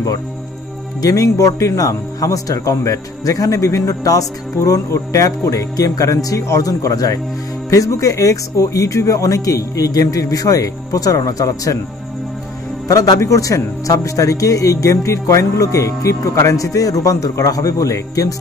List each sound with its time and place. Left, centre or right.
1.0 s speech: left
12.8 s a man's voice: left
13.2 s speech: left